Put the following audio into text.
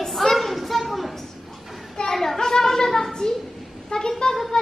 C'est bon, ça commence. Alors, change la partie. T'inquiète pas, papa.